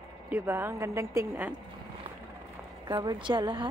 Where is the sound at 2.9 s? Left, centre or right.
Centre.